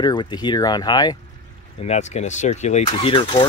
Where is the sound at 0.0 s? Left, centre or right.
Centre.